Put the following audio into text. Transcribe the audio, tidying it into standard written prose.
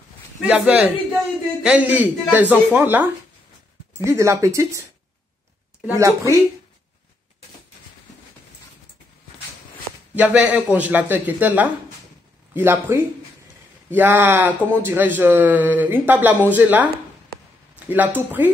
Il y avait un lit des enfants là, lit de la petite. Il a pris. Il y avait un congélateur qui était là. Il a pris. Il y a, comment dirais-je, une table à manger là. Il a tout pris.